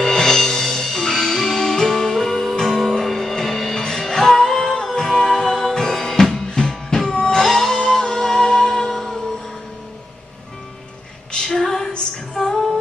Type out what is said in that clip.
Just close.